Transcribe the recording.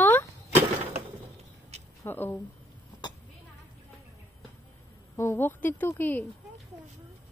Oo. Oh, walk dito kay.